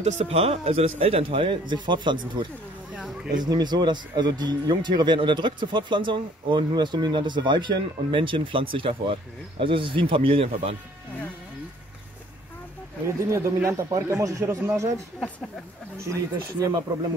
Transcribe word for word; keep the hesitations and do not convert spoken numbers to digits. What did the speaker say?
Dominanteste Paar, also das Elternteil, sich fortpflanzen tut. Es ist nämlich so, dass also die Jungtiere werden unterdrückt zur Fortpflanzung und nur das dominanteste Weibchen und Männchen pflanzt sich da fort. Also es ist wie ein Familienverband. Jedynie dominanta parka może się rozmnażać, czyli też nie ma problemu.